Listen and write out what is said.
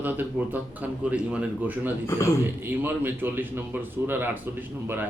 তাদের প্রত্যাখ্যান করে ইমানের ঘোষণা দিতে হবে। এই মর্মে 40 নম্বর সূরার 48 নম্বর।